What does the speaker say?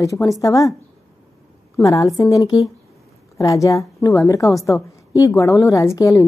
మరిచిపోనిస్తావా? మరాల్సిందేనికి? రాజా, నువ్వు అమెరికా వస్తావు. ఈ గొడవలు రాజకీయాలు.